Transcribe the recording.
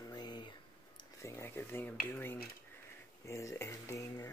Only thing I could think of doing is ending.